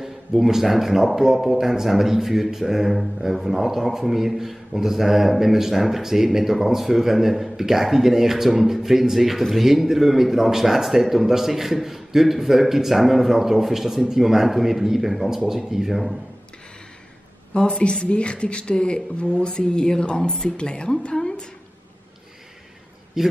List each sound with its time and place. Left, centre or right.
0.0 s speech: centre
17.6 s speech: left
23.2 s speech: centre